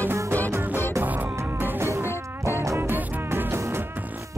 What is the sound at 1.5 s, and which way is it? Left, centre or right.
Music, right.